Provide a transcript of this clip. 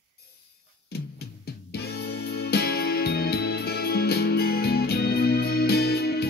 (no speech)